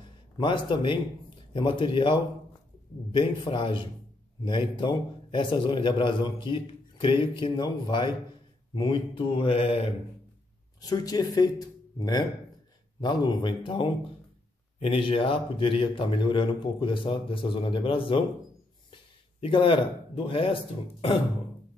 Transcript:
Mas também é material bem frágil, né? Então essa zona de abrasão aqui, creio que não vai muito surtir efeito, né, na luva. Então NGA poderia estar melhorando um pouco dessa zona de abrasão. E galera, do resto,